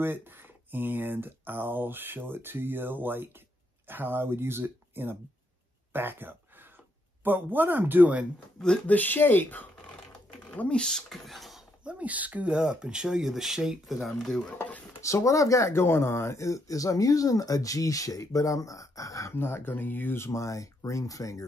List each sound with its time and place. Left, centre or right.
0.0 s speech: right
8.8 s speech: left; by 11.6 s centre
11.8 s speech: centre
15.0 s speech: left
19.3 s speech: left
20.2 s speech: left